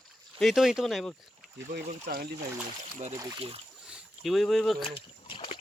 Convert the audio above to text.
ए, इथं इथं पण आहे बघ. ही बघ, ही बघ, चांगली साईज आहे बऱ्यापैकी. हे बघ, हे बघ, हे बघ.